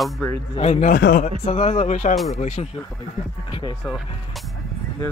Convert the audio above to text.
Birds. I know. Sometimes I wish I had a relationship like that. Okay, so.